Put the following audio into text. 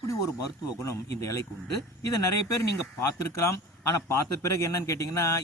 இப்படி ஒரு மருத்துவ குணம் இந்த இலைக்கு உண்டு. இதை நிறைய பேர் நீங்க பார்த்துருக்கலாம். ஆனா பார்த்த பிறகு என்னன்னு கேட்டீங்கன்னா,